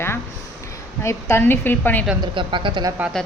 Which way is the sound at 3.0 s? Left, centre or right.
Right.